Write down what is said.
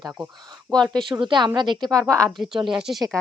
থাকো। গল্পের শুরুতে আমরা দেখতে পারবো আদ্রিত চলে আসে সেখানে।